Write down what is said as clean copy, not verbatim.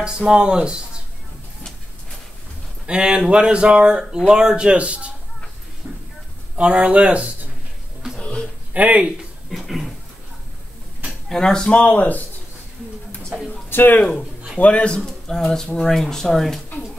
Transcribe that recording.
Smallest. And what is our largest on our list? 8. And our smallest? 2. What is, oh, that's range, sorry.